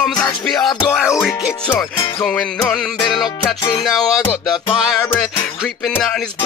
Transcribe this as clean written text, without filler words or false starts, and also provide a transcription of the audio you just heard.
I've got a wicked tongue going on, better not catch me now. I got the fire breath creeping out in his.